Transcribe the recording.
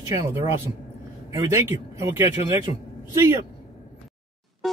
Channel. They're awesome. And we thank you. And we'll catch you on the next one. See ya.